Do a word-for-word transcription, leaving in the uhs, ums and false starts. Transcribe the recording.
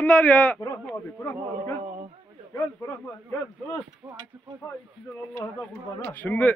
Bunlar ya. Bırakma abi, bırakma abi, gel. Gel bırakma, gel. Ha, ikiden Allah'a kurban ha. Şimdi.